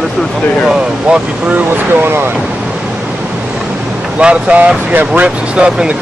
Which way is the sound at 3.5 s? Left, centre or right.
Centre.